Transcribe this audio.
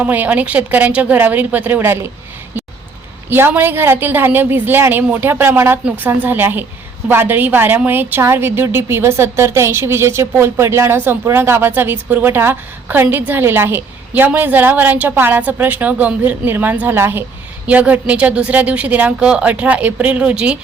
अनेक शेतकऱ्यांच्या घरावरील पत्रे उडाले. यामुळे घरातील धान्य भिजल्याने मोठ्या प्रमाणात नुकसान झाले आहे. वादळी वाऱ्यामुळे 4 विद्युत डीपी व 70 ते 80 विजेचे पोल पडल्यानं संपूर्ण गावाचा वीज पुरवठा खंडित झालेला आहे. यामुळे जनावरांच्या पाण्याचा प्रश्न गंभीर निर्माण झाला आहे. या घटनेच्या दुसऱ्या दिवशी दिनांक 18 एप्रिल रोजी.